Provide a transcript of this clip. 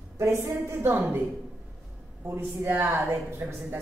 ¿Presente dónde? Publicidad, representación.